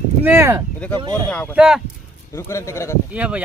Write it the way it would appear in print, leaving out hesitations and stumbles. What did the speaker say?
मैं। देखा बोर में आओ। रुक रे, तेकरे कहते। ये भैया।